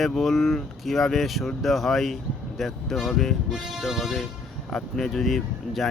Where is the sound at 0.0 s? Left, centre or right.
Centre.